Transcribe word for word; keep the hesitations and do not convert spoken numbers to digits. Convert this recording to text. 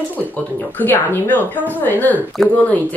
해주고 있거든요. 그게 아니면 평소에는 요거는 이제